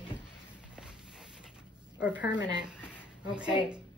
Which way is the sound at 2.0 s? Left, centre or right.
Centre.